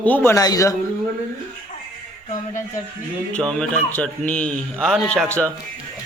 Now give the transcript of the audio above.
શું બનાવી છે? ટમેટા ચટણી. ટમેટા ચટણી. આનું શાક છે.